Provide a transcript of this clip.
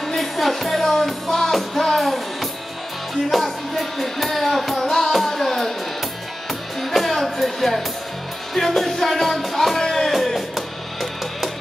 Nicht mehr still und warten. Die lassen sich nicht mehr verladen. Die wehren sich jetzt. Wir mischen uns ein.